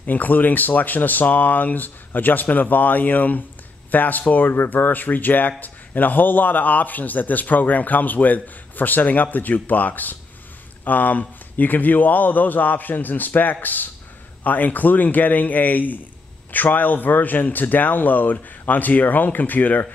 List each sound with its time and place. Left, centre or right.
0.0 s a man's voice: left